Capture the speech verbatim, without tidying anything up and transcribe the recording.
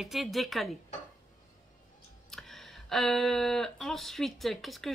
Été décalé. Euh, ensuite, qu'est-ce que